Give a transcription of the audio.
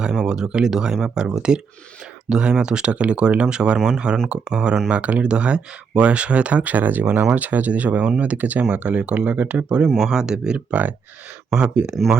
মা ভদ্রকালী, দোহাই মা পার্বতীর, দোহাই মা তুষ্টাকালী, করিলাম সবার মন হরণ হরণ। মা কালীর দোহায় বয়স হয়ে থাক সারা জীবন। আমার ছাড়া যদি সবাই অন্যদিকে চায়, মা কালীর কল্লা কেটে পড়ে মহাদেবের পায়। মহা।